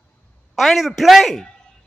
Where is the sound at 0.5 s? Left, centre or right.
Centre.